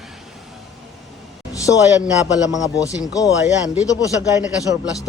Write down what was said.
So ayan nga pala mga bossing ko, ayan, dito po sa Garnica Surplus.